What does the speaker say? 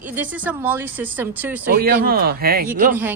This is a MOLLE system too, so you can hang.